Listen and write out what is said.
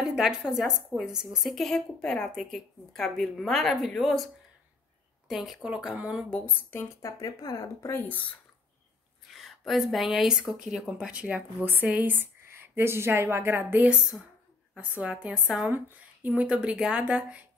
De fazer as coisas. Se você quer recuperar, ter aquele cabelo maravilhoso, tem que colocar a mão no bolso, tem que estar preparado para isso. Pois bem, é isso que eu queria compartilhar com vocês. Desde já eu agradeço a sua atenção e muito obrigada.